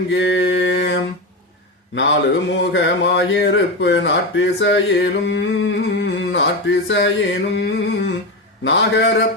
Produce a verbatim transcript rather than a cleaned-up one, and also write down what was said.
நாலு முகமாயிருப்பு நாற்றிசையிலும் நாற்றிசையினும் நாகர.